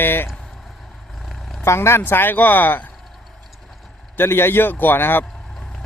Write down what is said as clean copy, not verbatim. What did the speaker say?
ฝั่งด้านซ้ายก็ จะเหลือเยอะกว่านะครับ